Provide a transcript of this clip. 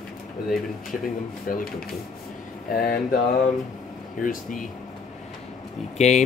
They've been shipping them fairly quickly. And here's the game.